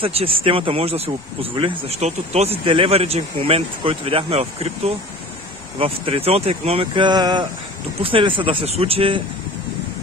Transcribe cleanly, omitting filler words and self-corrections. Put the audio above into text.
Че системата може да си го позволи, защото този deleveraging момент, който видяхме в крипто, в традиционната икономика допуснали са да се случи.